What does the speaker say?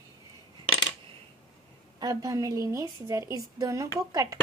अब हमें लेनी है सीजर, इस दोनों को कट।